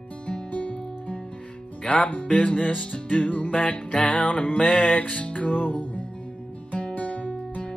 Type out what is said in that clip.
Got business to do back down in Mexico.